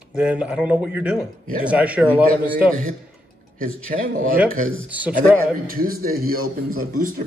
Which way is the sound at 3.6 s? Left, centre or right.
Right.